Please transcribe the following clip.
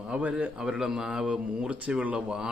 അവർ അവരുടെ നാവ് മൂർച്ചയുള്ള.